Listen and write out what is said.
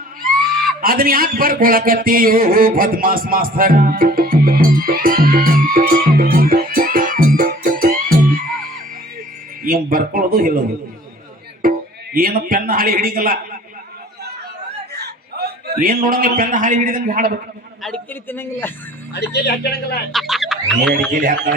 ಅದನ್ನ ಯಾಕೆ ಬರ್ಕೊಳಕತ್ತೀಯೋ ಬದ್ಮಾಸ್ ಮಾಸ್ತರ? ಇವ್ ಬರ್ಕೊಳ್ಳೋದು ಹೇಳೋದು ಏನು ಪೆನ್ನ ಹಾಳಿ ಹಿಡಿಗಲ್ಲ. ಏನ್ ನೋಡಂಗ ಪೆನ್ನ ಹಾಳಿ ಹಿಡಿದಂಗ ಹಾಡಬೇಕು. ಅಡಿಕೆ ತಿನ್ನಂಗಿಲ್ಲ. ಅಡಿಕೆಲಿ ಹಾಕಂಗಿಲ್ಲ. ಏ ಅಡಿಕೆಲಿ ಹಾಕ.